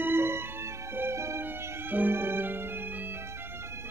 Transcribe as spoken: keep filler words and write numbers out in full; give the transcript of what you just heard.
(no speech)